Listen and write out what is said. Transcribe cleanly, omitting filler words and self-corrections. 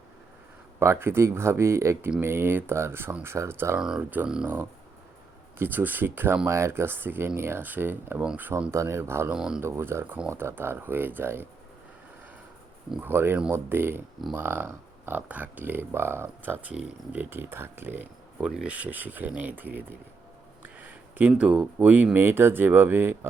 প্রাকৃতিকভাবেই একটি মেয়ে তার সংসার চালানোর জন্য কিছু শিক্ষা মায়ের কাছ থেকে নিয়ে আসে এবং সন্তানের ভালো মন্দ বোঝার ক্ষমতা তার হয়ে যায়। ঘরের মধ্যে মা থাকলে বা চাচি জেঠি থাকলে পরিবেশ সে শিখে নেয় ধীরে ধীরে। কিন্তু ওই মেয়েটা যেভাবে।